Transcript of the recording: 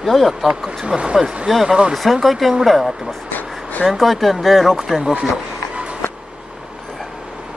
やや高い、ちょっと高いですね。やや高くて1000回転ぐらい上がってます。1000回転で6.5キロ。